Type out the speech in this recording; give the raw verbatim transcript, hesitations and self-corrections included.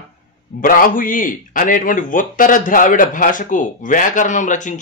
బ్రాహుయి అనేటువంటి ఉత్తర ద్రావిడ భాషకు వ్యాకరణం రచించారు.